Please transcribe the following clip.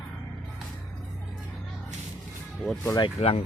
What to like lang.